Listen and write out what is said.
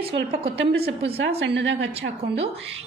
ಸ್ವಲ್ಪ ಕೊತ್ತಂಬರಿ ಸೊಪ್ಪು ಸಹ ಸಣ್ಣದಾಗಿ ಹಚ್ಚಿ ಹಾಕ್ಕೊಂಡು.